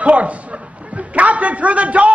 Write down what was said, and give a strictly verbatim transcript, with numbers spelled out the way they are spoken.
Corpse. Captain, through the door!